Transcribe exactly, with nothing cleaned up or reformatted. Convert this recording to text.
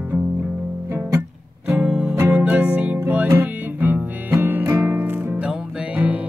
Tudo assim pode viver tão bem.